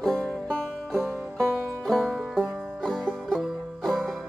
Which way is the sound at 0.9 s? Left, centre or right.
Right.